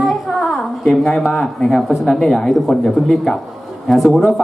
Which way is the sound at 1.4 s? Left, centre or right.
Centre.